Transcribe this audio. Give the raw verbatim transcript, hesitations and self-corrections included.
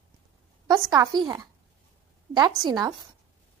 बस काफ़ी है। That's enough.